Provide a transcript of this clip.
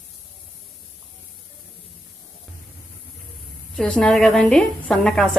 చూసినారు కదండి, సన్న కాస.